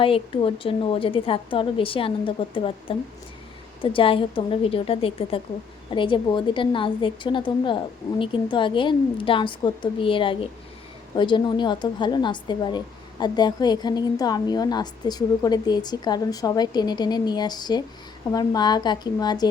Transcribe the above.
একটু ওর জন্য, ও যদি থাকতো আরও বেশি আনন্দ করতে পারতাম। তো যাই হোক, তোমরা ভিডিওটা দেখতে থাকো। আর এই যে বৌদিটার নাচ দেখছো না তোমরা, উনি কিন্তু আগে ডান্স করতো বিয়ের আগে, ওই জন্য উনি অত ভালো নাচতে পারে। আর দেখো এখানে কিন্তু আমিও নাচতে শুরু করে দিয়েছি, কারণ সবাই টেনে টেনে নিয়ে আসছে, আমার মা, কাকিমা।